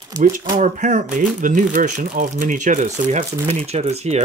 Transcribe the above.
which are apparently the new version of mini cheddars. So we have some mini cheddars here.